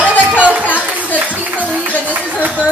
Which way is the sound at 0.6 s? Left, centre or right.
Left.